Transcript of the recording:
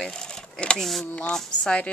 it being lopsided.